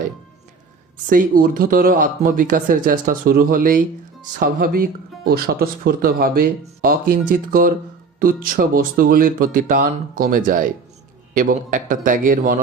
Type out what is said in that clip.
সেই ঊর্ধ্বতর আত্মবিকাশের চেষ্টা শুরু হলেই স্বাভাবিক ও স্বতঃস্ফূর্তভাবে অকিঞ্চিৎকর তুচ্ছ বস্তুগুলির প্রতি টান কমে যায় এবং একটা ত্যাগের।